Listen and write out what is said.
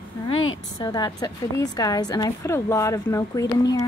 All right, so that's it for these guys. And I put a lot of milkweed in here.